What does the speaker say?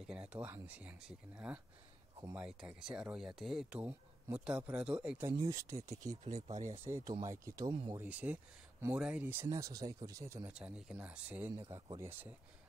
Kena toh hangsi hangsi kena humai thakise aro yate etu mota para toh ekta news te dikhi bole pari ase, etu maiki toh morise, morai dise na suicide kurise etu najani kena ase, eneka kuri ase.